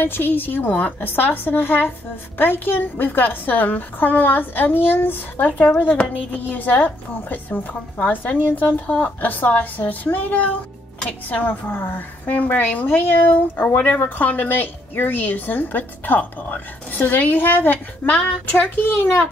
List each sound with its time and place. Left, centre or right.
0.0 s a woman's voice: left
5.5 s a woman's voice: centre; by 19.2 s left